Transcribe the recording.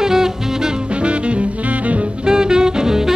(no speech)